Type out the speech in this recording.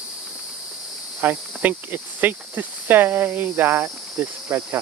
I think it's safe to say that this red-tailed